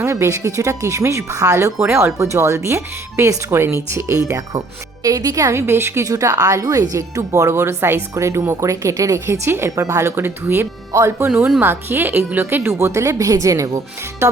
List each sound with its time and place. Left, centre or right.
0.0 s speech: right
1.8 s speech: right
6.1 s speech: right